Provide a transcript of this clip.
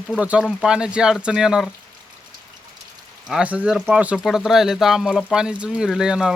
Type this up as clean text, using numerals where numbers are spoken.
पुढं चालून पाण्याची अडचण येणार. असं जर पाऊस पडत राहिले तर आम्हाला पाणीच विहिरीला येणार.